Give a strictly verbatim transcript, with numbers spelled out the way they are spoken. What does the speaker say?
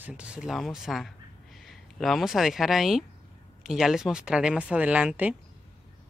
Entonces la vamos a, la vamos a dejar ahí y ya les mostraré más adelante.